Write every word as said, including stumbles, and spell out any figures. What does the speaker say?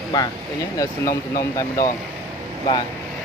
បាទឃើញទេនៅសនំសនំតែម្ដងបាទ។